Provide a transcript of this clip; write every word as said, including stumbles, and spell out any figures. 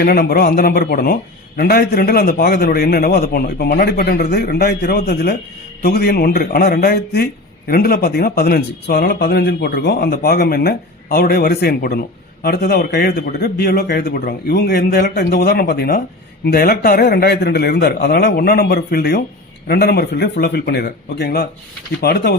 என்ன நம்பரோ அந்த நம்பர் போடணும். ரெண்டாயிரத்தி ரெண்டுல அந்த பாகத்தினுடைய என்ன என்னவோ அதை போடணும். இப்போ மண்ணாடிப்பட்டுன்றது ரெண்டாயிரத்தி இருபத்தஞ்சுல தொகுதி எண் ஒன்று. ஆனால் ரெண்டாயிரத்தி ரெண்டுல பார்த்தீங்கன்னா பதினஞ்சு. ஸோ அதனால பதினஞ்சுன்னு போட்டிருக்கோம். அந்த பாகம் என்ன, அவருடைய வரிசை எண் போடணும். அடுத்தது அவர் கையெழுத்து போட்டுட்டு பிஎல்ஓ கையெழுத்து போட்டுருவாங்க. இவங்க இந்த எலக்டா இந்த உதாரணம் பார்த்தீங்கன்னா இந்த எலக்டாரே ரெண்டாயிரத்தி ரெண்டுல இருந்தார். அதனால ஒன்னாம் நம்பர் ஃபீல்டையும் ரெண்டாம் நம்பர் ஃபீல்டையும் ஃபுல்லாக ஃபில் பண்ணிடுறாரு. ஓகேங்களா? இப்போ அடுத்த.